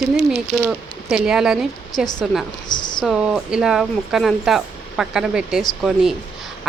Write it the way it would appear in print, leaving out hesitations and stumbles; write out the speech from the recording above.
మీకు తెలియాలని చేస్తున్నా. సో ఇలా ముక్కనంతా పక్కన పెట్టేసుకొని.